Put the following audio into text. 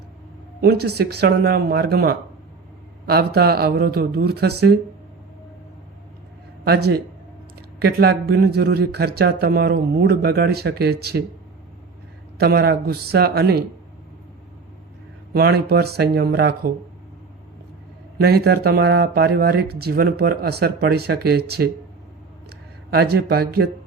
ઉચ્ચ શિક્ષણના માર્ગમાં આવતા અવરોધો દૂર થશે. આજે કેટલાક બિનજરૂરી ખર્ચા તમારો મૂડ બગાડી શકે છે. તમારા ગુસ્સા અને વાણી પર સંયમ રાખો, નહીંતર તમારા પારિવારિક જીવન પર અસર પડી શકે છે. આજે ભાગ્ય.